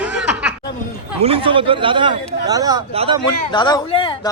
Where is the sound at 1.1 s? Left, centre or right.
Right.